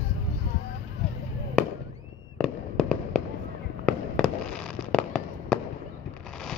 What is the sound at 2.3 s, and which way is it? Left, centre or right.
Fireworks, centre.